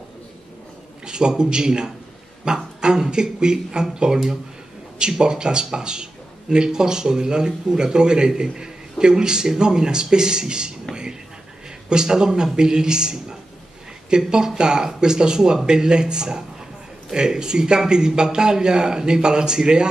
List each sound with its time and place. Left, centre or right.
1.0 s speech: right
11.9 s speech: right